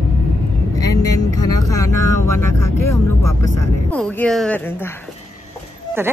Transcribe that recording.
And then खाना वाना खा के हम लोग वापस आ रहे हैं। हो गया।